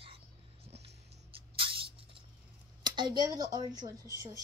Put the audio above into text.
I give the orange one to shush.